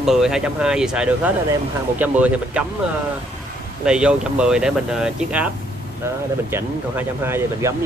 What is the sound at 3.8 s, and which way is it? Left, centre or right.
Speech, centre.